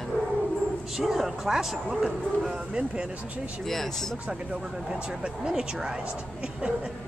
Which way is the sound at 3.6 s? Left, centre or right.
Centre.